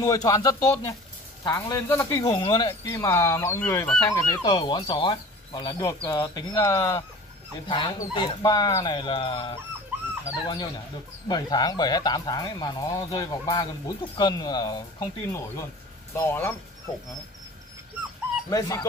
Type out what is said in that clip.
Nuôi cho ăn rất tốt nhé. Tháng lên rất là kinh khủng luôn đấy. Khi mà mọi người bảo xem cái giấy tờ của con chó ấy, bảo là được tính ra đến tháng 3 này là được bao nhiêu nhỉ? Được 7 tháng, 7 hay 8 tháng ấy mà nó rơi vào 3 gần 40 cân là không tin nổi luôn. To lắm, khủng. Đấy. Mexico.